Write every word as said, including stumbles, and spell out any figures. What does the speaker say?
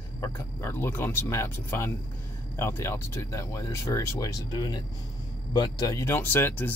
or, or look on some maps and find out the altitude that way. There's various ways of doing it, but uh, you don't set it to